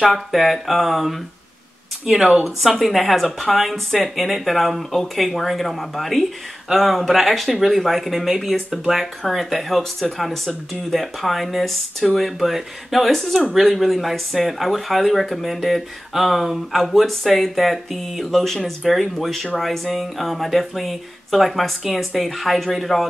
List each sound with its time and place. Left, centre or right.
0.0 s speech: centre
2.1 s speech: centre
2.4 s speech: centre